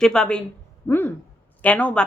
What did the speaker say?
পাবেন। কেন?